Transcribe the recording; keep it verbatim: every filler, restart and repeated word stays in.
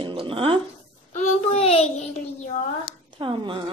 Bunu. Ama buraya geliyor. Tamam.